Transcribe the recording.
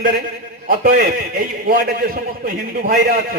অতএব এই ওয়ার্ডে যে সমস্ত হিন্দু ভাইরা আছে।